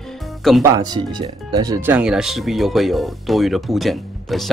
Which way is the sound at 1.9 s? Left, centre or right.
Centre.